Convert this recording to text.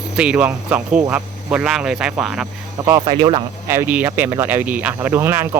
4 ดวง 2 คู่ครับ บนล่างเลยซ้ายขวานะครับ แล้วก็ไฟเลี้ยวหลัง LED ครับเปลี่ยนเป็นหลอด LED อ่ะเรามาดูข้างหน้าก่อน